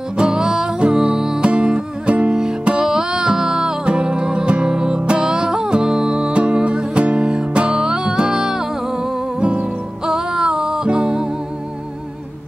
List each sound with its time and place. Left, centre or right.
0.2 s music: centre
2.8 s music: centre
3.8 s music: right
9.4 s music: right
10.0 s music: centre